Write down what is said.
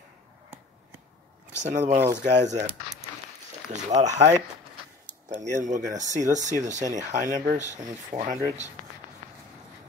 It's another one of those guys that there's a lot of hype, but in the end we're going to see. Let's see if there's any high numbers, any 400s.